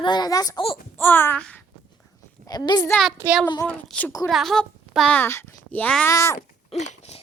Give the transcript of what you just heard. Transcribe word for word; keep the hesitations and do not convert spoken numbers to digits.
Böyle ders. Oh, ah. Biz de atlayalım o çukura, hoppa. Ya.